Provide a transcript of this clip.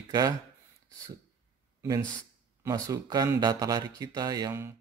Jika masukkan data lari kita yang.